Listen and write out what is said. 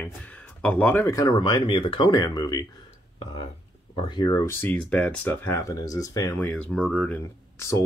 A lot of it kind of reminded me of the Conan movie. Our hero sees bad stuff happen as his family is murdered and sold.